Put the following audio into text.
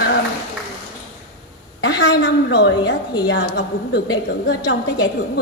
Đã 2 năm rồi thì Ngọc cũng được đề cử ở trong cái giải thưởng.